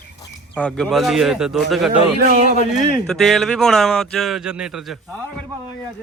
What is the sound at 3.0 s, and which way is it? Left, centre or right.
Speech, centre.